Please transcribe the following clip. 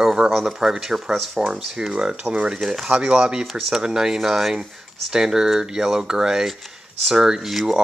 Over on the Privateer Press forums who told me where to get it. Hobby Lobby for $7.99, standard yellow gray. Sir, you